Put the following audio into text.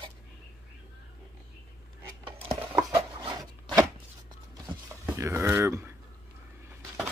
You heard?